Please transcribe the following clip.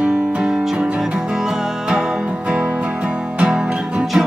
Join the club.